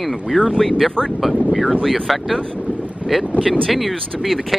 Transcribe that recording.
Weirdly different, but weirdly effective. It continues to be the case.